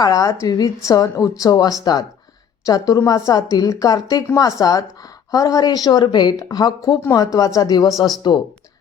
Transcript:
काळात विविध सण उत्सव असतात. चातुर्मासातील कार्तिक मासात हरहरेश्वर भेट हा खूप महत्त्वाचा दिवस असतो.